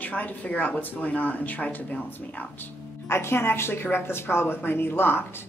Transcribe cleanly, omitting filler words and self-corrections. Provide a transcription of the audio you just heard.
Try to figure out what's going on and try to balance me out. I can't actually correct this problem with my knee locked.